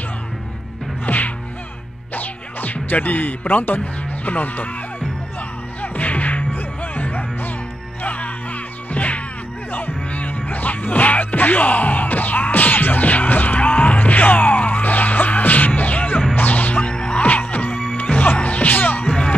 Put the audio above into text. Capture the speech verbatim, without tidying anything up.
Jadi penonton, penonton.